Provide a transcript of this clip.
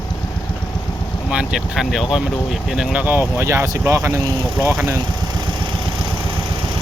ประมาณ7คันเดี๋ยวค่อยมาดูอีกทีหนึ่งแล้วก็หัวยาว10ล้อคันหนึ่ง6ล้อคันหนึ่ง